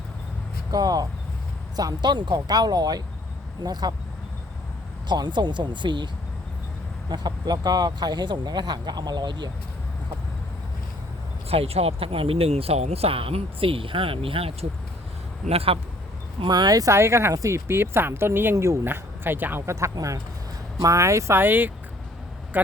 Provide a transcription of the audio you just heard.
ก็3ต้นขอ900นะครับ ถอนส่งส่งฟรี นะครับ แล้วก็ใครให้ส่งทั้งกระถางก็เอามา100เดียวนะครับ ใครชอบทักมามี1 2 3 4 5มี5ชุด นะครับ ไม้ไซส์กระถาง4ปี๊บ3ต้นนี้ยังอยู่นะ ใครจะเอาก็ทักมา ไม้ไซส์